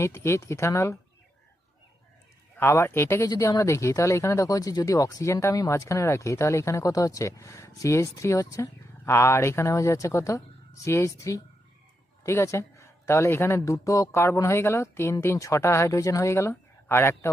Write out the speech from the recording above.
Ethanol. আবার এটাকে যদি আমরা দেখি তাহলে এখানে দেখো যে যদি অক্সিজেনটা আমি মাঝখানে রাখি তাহলে এখানে কত হচ্ছে? CH3 হচ্ছে, আর এখানে হয়ে যাচ্ছে কত? CH3, ঠিক আছে। তাহলে এখানে দুটো কার্বন হয়ে গেল, 3 3 6টা হাইড্রোজেন হয়ে গেল, আর একটা।